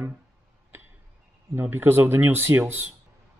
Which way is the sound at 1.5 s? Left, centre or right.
Right.